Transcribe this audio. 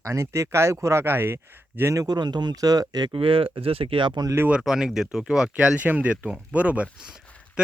आणि ते काय खुराक आहे जेणेकरून तुमचं एक वेळ जसं की आपण लिव्हर टॉनिक देतो किंवा कॅल्शियम देतो, बरोबर. तर.